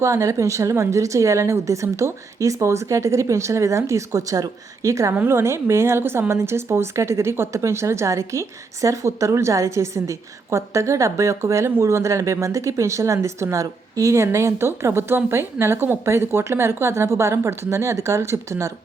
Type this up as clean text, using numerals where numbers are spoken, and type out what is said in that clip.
ఆ నెల పెన్షన్లు మంజూరు చేయాలనే ఉద్దేశంతో ఈ స్పౌజ్ కేటగిరీ పెన్షన్ల విధానం తీసుకొచ్చారు. ఈ క్రమంలోనే మే నెలకు సంబంధించిన స్పౌజ్ కేటగిరీ కొత్త పెన్షన్ల జారీకి సెర్ఫ్ ఉత్తర్వులు జారీ చేసింది. కొత్తగా 71,380 మందికి పెన్షన్లు అందిస్తున్నారు. ఈ నిర్ణయంతో ప్రభుత్వంపై నెలకు 35 కోట్ల మేరకు అదనపు భారం పడుతుందని అధికారులు చెబుతున్నారు.